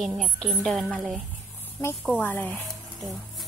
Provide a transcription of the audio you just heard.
อยากกินเดินมาเลย ไม่กลัวเลย ดู